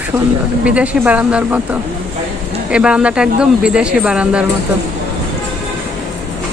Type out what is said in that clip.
সুন্দর, বিদেশি বারান্দার মতো। এই বারান্দাটা একদম বিদেশি বারান্দার মতো।